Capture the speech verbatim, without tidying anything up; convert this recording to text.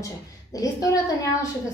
Дали историята нямаше да